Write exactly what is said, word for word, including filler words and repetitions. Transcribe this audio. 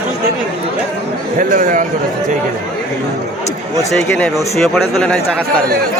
Fail দেবে। ও সেইকে নেবে, ও শুয়ে পড়ে বলে নাই চাকাতে পারবে।